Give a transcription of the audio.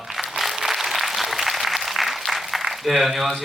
네, 안녕하세요.